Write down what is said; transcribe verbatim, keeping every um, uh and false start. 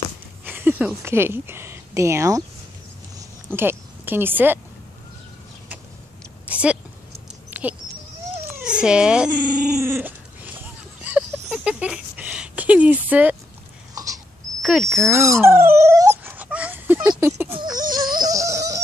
Okay. Down. Okay. Can you sit? Sit. Hey. Sit. Can you sit? Good girl.